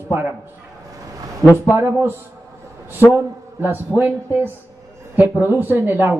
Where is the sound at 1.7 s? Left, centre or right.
Right.